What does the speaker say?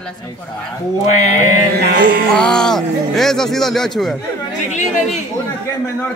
Relación formal. Ah, eso sí dolió, Chuga. Una que es menor.